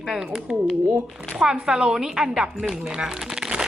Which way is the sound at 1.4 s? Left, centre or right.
Centre.